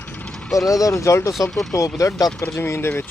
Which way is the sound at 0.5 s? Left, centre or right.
Left.